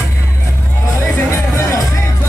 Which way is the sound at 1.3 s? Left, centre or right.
Left.